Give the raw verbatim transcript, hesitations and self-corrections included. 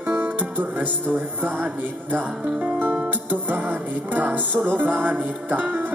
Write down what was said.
Tutto il resto è vanità, tutto vanità, solo vanità.